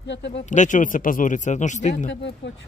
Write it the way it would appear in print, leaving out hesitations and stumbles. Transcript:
Я тебе почула. Для чого це позориться? Ну ж стыдно. Я Тебе почула.